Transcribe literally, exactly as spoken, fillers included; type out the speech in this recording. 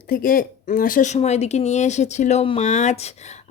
থেকে আসার সময় ওদিকে নিয়ে এসেছিলো মাছ।